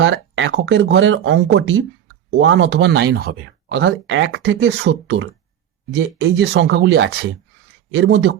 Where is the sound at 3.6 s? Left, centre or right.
Right.